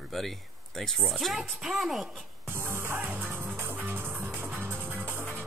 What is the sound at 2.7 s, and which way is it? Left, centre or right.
Music, right.